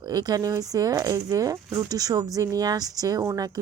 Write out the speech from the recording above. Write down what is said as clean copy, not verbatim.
এখানে হয়েছে এই যে রুটি সবজি নিয়ে আসছে, ও নাকি।